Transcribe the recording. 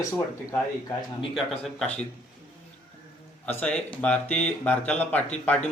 कसं वाटते, काय काय सांगा? मी काकासाहेब काशीद. असं आहे, भारताला पाठी.